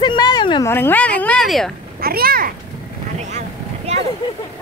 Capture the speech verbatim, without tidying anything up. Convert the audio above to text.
En medio, mi amor, en medio, en medio. Arriada. Arriada, arriada.